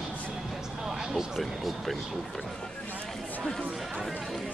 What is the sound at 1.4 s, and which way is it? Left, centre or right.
Speech, centre.